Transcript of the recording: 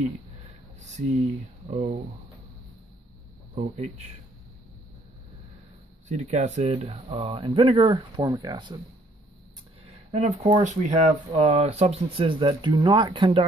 COOH. Acetic acid and vinegar, formic acid. And of course we have substances that do not conduct.